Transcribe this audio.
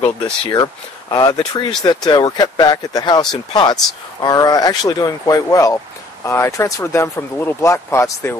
This year. The trees that were kept back at the house in pots are actually doing quite well. I transferred them from the little black pots they